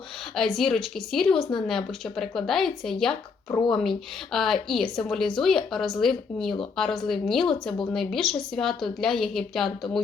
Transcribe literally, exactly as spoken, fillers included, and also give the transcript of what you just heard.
Зірочки Сіріус на небо, що перекладається як промінь, і символізує розлив Нілу. А розлив Нілу – це був найбільше свято для єгиптян, тому